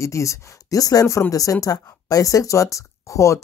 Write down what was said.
It is. This line from the center bisects what? Chord.